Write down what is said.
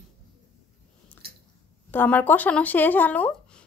তো আমার কষানো শেষ আলু।